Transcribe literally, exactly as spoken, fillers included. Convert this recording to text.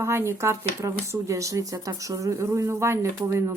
Погані карти правосуддя, жриця, так що руйнувань не повинно.